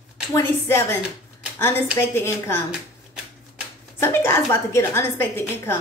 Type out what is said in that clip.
27, unexpected income. Some of you guys about to get an unexpected income.